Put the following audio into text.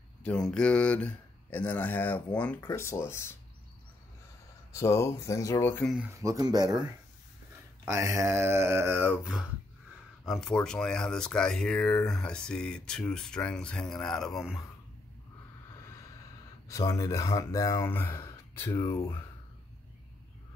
Doing good. And then I have one chrysalis. So things are looking better. I have, unfortunately, I have this guy here. I see two strings hanging out of him. So I need to hunt down two.